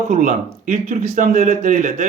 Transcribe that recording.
Kurulan ilk Türk İslam devletleri ile.